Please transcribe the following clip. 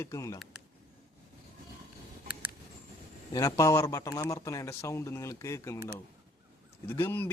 കേൾക്കുന്നുണ്ടോ? ഞാൻ ആ പവർ ബട്ടൺ അമർത്തണതിന്റെ സൗണ്ട് നിങ്ങൾ കേൾക്കുന്നുണ്ടാവും. ഇത് ഗംഭീര.